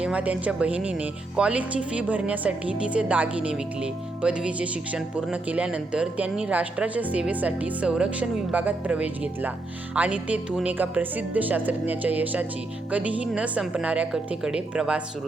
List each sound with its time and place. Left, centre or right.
0.0 s speech: centre